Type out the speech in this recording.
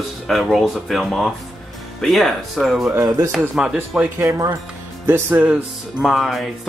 Rolls of film off. But yeah, so this is my display camera. This is my